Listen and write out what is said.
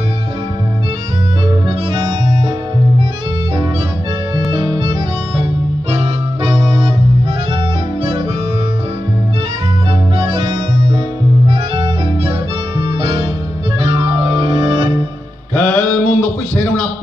Que el mundo fuese una.